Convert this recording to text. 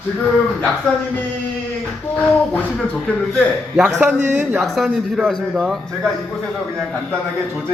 지금 약사님이 꼭 오시면 좋겠는데 약사님 필요하십니다. 제가 이곳에서 그냥 간단하게 조제.